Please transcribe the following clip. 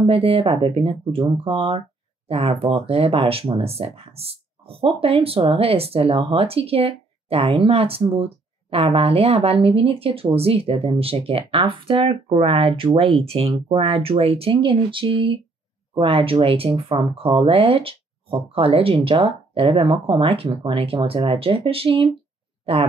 بده و ببینه کدوم کار در واقع براش مناسب هست. خب، بریم سراغ اصطلاحاتی که در این متن بود. در وهله اول می‌بینید که توضیح داده می‌شه که after graduating. Graduating یعنی چی؟ Graduating from college. خب، کالج اینجا داره به ما کمک می‌کنه که متوجه بشیم. در.